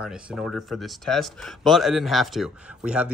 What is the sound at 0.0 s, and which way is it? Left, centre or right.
Speech, centre.